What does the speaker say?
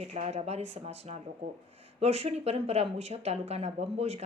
જેટલા રબારી સમાજના લોકો વર્ષોની પરંપરા મુજબ તાલુકાના બંબોજ.